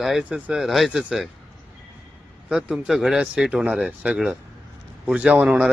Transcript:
राहायचंच आहे, राहायचंच आहे. तर तुमचं घड्याळ सेट होणार आहे, सगळं ऊर्जावान होणार.